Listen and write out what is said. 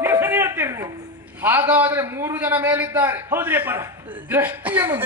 ನೀವು ಸರಿ ಹೇಳ್ತೀರಿ ನೀವು. ಹಾಗಾದ್ರೆ ಮೂರು ಜನ ಮೇಲಿದ್ದಾರೆ. ಹೌದ್ರಿ ಪರ. ದೃಷ್ಟಿಯನ್ನು.